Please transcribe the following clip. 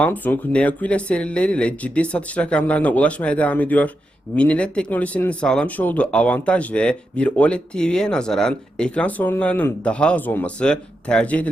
Samsung Neo QLED serileriyle ciddi satış rakamlarına ulaşmaya devam ediyor. Mini LED teknolojisinin sağlamış olduğu avantaj ve bir OLED TV'ye nazaran ekran sorunlarının daha az olması tercih.